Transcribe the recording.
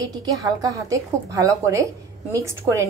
এটিকে হালকা হাতে খুব ভালো করে মিক্সড করে।